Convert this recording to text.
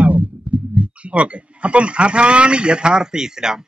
Okay, അപ്പം അതാണ് യഥാർത്ഥ ഇസ്ലാം.